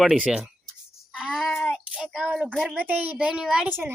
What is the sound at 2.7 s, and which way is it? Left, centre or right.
Speech, right.